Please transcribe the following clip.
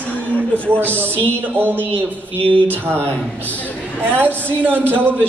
Before? Seen only a few times. As seen on television.